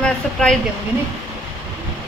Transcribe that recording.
मैं सरप्राइज दूंगी नहीं।